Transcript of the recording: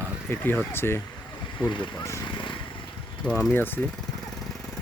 আর এটি হচ্ছে পূর্ব পাশ। তো আমি আছি।